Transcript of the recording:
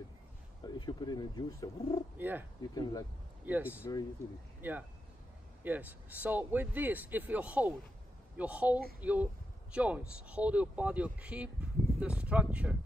But if you put in a juicer, you can like it very easily. Yeah. Yes. So with this, if you hold your joints, hold your body, you keep the structure.